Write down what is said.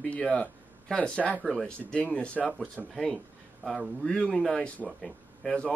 Be kind of sacrilege to ding this up with some paint. Really nice looking. Has